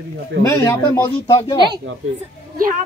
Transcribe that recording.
मैं यहाँ पे मौजूद था क्या? यहाँ।